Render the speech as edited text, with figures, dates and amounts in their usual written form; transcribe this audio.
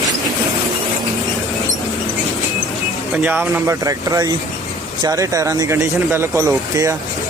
پنجاب نمبر ٹریکٹر آ جی۔ چارے ٹائراں دی کنڈیشن بالکل اوکے آ۔